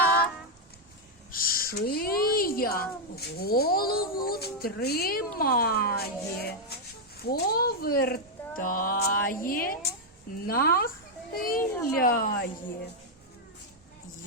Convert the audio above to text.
Шия голову тримає, повертає, нахиляє.